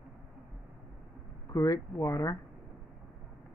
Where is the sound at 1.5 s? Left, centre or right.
Left.